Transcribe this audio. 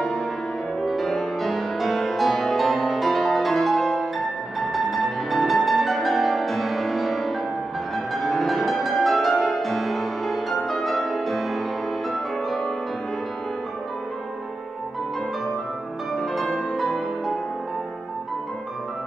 (no speech)